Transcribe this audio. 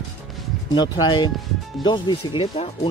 Nos trae dos bicicletas.